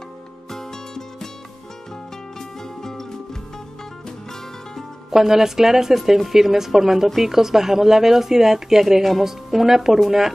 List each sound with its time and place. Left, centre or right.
0.5 s music: centre
2.6 s music: centre
5.1 s speech: centre